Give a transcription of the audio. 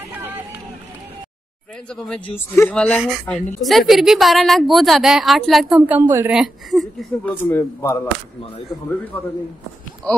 Friends, अब हमें juice मिलने वाला है फाइनली। सर फिर भी 12 लाख बहुत ज्यादा है, 8 लाख तो हम कम बोल रहे हैं। ये किसने बोला तुम्हें 12 लाख का सामान है? ये तो हमें भी पता नहीं।